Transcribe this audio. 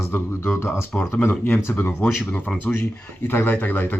do Asportu. Będą Niemcy, będą Włosi, będą Francuzi i tak dalej, i tak dalej, i tak.